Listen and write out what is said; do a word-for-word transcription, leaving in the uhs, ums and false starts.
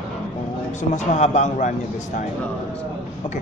Oh, so mas mahaba ang run niya this time. Oo. Okay.